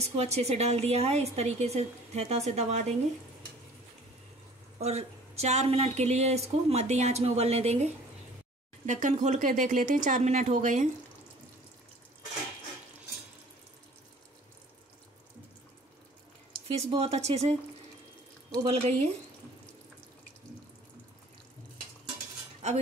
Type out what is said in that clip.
इसको अच्छे से डाल दिया है। इस तरीके से थैता से दबा देंगे और 4 मिनट के लिए इसको मध्य आंच में उबलने देंगे। ढक्कन खोल के देख लेते हैं, 4 मिनट हो गए हैं। फिश बहुत अच्छे से उबल गई है। अब।